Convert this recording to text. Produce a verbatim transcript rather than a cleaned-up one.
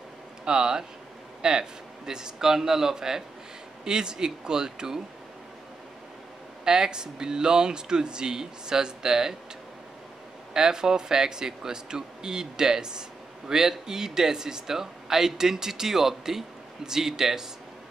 R F, this is kernel of F, is equal to x belongs to G such that f of x equals to E dash, where E dash is the identity of the G dash.